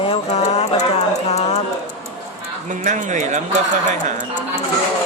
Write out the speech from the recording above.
วครับ อาจารย์ครับ มึงนั่งเลยแล้วมึงก็ค่อยๆหา